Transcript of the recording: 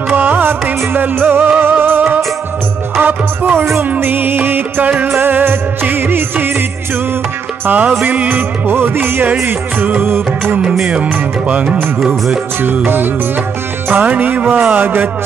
വാർന്നില്ലല്ലോ. അപ്പോഴും നീ കള്ളച്ചിരി ചിരിച്ചു, ആവിൽ പൊതിയഴിച്ചു, പുണ്യം പങ്കുവച്ചു. അണിവാക.